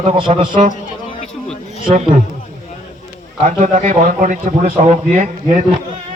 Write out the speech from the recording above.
সদস্য সন্তু কাঞ্চন দাকে বরণ করে নিচ্ছে ফুলের স্তবক দিয়ে, যেহেতু।